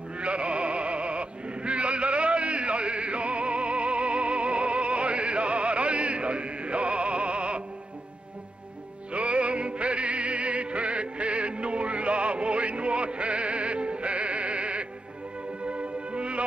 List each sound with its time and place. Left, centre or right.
0.2 s music: right
9.1 s music: right